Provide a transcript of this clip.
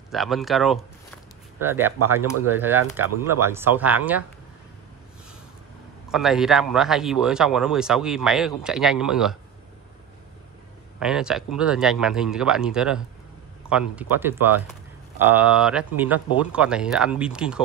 Dạ vân caro. Rất là đẹp, bảo hành cho mọi người thời gian cảm ứng là bảo hành 6 tháng nhá. Con này thì RAM của nó 2 GB, bộ bên trong của nó 16 GB, máy cũng chạy nhanh nha mọi người. Máy này chạy cũng rất là nhanh, màn hình thì các bạn nhìn thấy rồi. Con thì quá tuyệt vời. Redmi Note 4 con này thì ăn pin kinh khủng.